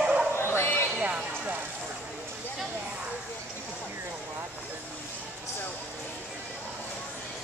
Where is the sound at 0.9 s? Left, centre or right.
Right.